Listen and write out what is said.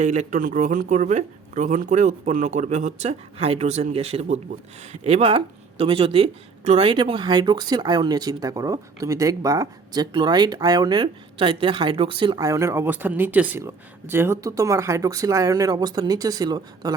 Electron গ্রহণ করবে, গ্রহণ করে উৎপন্ন করবে হচ্ছে হাইড্রোজেন গ্যাসের বুদবুদ। এবার তুমি যদি ক্লোরাইড এবং হাইড্রোক্সিল আয়ন নিয়ে চিন্তা করো, তুমি দেখবা যে ক্লোরাইড আয়নের চাইতে হাইড্রোক্সিল আয়নের অবস্থান নিচে ছিল। যেহেতু তোমার হাইড্রোক্সিল আয়নের অবস্থান নিচে ছিল, তাহলে